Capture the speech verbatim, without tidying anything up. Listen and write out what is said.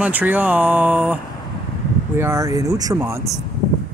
Montreal. We are in Outremont.